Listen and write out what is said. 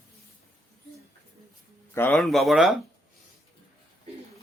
কারণ বাবারা।